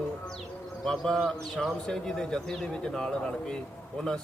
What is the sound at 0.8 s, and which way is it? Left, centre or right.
A man's voice, centre.